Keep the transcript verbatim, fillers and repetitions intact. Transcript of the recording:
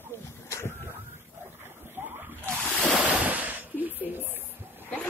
Pieces.